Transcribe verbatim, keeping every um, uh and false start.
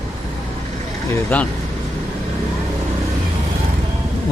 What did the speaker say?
இதுதான்.